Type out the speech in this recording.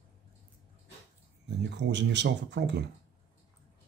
then you're causing yourself a problem.